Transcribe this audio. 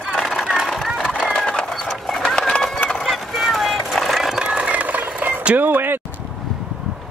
Do it!